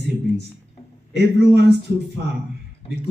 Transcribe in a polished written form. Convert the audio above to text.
Siblings. Everyone stood far.